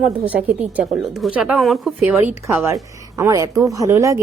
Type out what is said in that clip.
আমার ধোসা খেতে ইচ্ছা করলো। ধোসাটাও আমার খুব ফেভারিট খাবার, আমার এত ভালো লাগে।